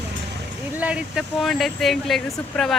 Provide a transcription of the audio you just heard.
ಇಲ್ಲಡಿತ್ತ ಪೋಂಡೆತ್ತೆ ಎಂಕ್ಲೆಗ್ ಸುಪ್ರಭಾತ.